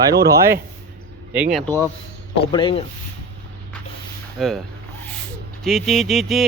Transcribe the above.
อยโน่ถอย เองอ่ะตัวตบเลยเองอ่ะ เออ จีจีจีจี